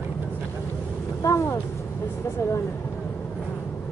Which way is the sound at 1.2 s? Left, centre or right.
Left.